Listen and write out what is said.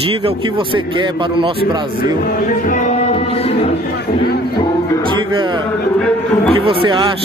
Diga o que você quer para o nosso Brasil. Diga o que você acha.